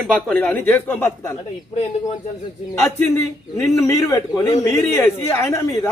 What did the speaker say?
బతుకొని కానీ చేసుకొని బతుకుతాను. అంటే ఇప్పుడే ఎందుకు వంచాల్సి వచ్చింది? నిన్ను మీరు పెట్టుకొని మీరు చేసి ఆయన మీద.